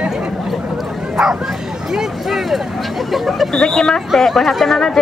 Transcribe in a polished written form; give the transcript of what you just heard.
続きまして570。